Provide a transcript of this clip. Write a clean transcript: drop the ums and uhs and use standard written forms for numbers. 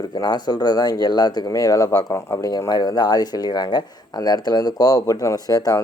இருக்குது, நான் சொல்கிறது தான் இங்கே எல்லாத்துக்குமே வேலை பார்க்குறோம் அப்படிங்கிற மாதிரி வந்து ஆதி சொல்லிடுறாங்க. அந்த இடத்துல வந்து கோவப்பட்டு நம்ம ஸ்வேதா.